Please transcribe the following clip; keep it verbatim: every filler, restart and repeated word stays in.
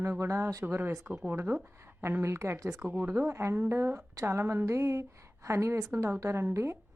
కూడా షుగర్ వేసుకోకూడదు and milk add చేసుకోకూడదు. అండ్ చాలామంది హనీ వేసుకుని తాగుతారండి.